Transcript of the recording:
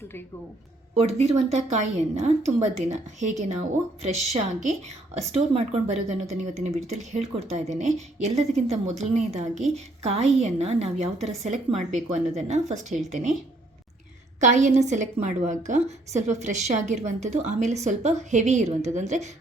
ಎಲ್ರಿಗೂ. ಒಡೆದಿರುವಂಥ ಕಾಯಿಯನ್ನು ತುಂಬ ದಿನ ಹೇಗೆ ನಾವು ಫ್ರೆಶ್ ಆಗಿ ಸ್ಟೋರ್ ಮಾಡ್ಕೊಂಡು ಬರೋದು ಅನ್ನೋದನ್ನು ಇವತ್ತಿನ ವಿಡಿಯೋದಲ್ಲಿ ಹೇಳ್ಕೊಡ್ತಾ ಇದ್ದೇನೆ. ಎಲ್ಲದಕ್ಕಿಂತ ಮೊದಲನೇದಾಗಿ ಕಾಯಿಯನ್ನು ನಾವು ಯಾವ ಥರ ಸೆಲೆಕ್ಟ್ ಮಾಡಬೇಕು ಅನ್ನೋದನ್ನು ಫಸ್ಟ್ ಹೇಳ್ತೇನೆ. ಕಾಯಿಯನ್ನು ಸೆಲೆಕ್ಟ್ ಮಾಡುವಾಗ ಸ್ವಲ್ಪ ಫ್ರೆಶ್ ಆಗಿರುವಂಥದ್ದು, ಆಮೇಲೆ ಸ್ವಲ್ಪ ಹೆವಿ ಇರುವಂಥದ್ದು, ಅಂದರೆ.